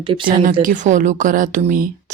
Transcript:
Tips त्या नक्की follow करा तुम्ही.